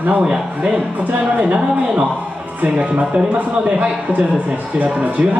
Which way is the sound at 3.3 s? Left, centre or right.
Right.